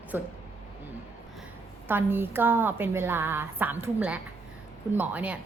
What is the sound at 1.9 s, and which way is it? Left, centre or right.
A woman's voice, centre.